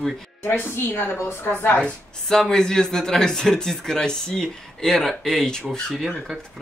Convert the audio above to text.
России надо было сказать. Самая известная травести-артистка России, Эра Age of Sirena. Как это?